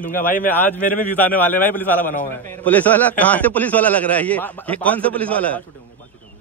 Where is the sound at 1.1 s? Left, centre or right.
Centre.